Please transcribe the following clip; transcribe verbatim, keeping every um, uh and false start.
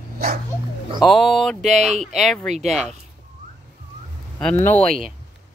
All day, every day. Annoying.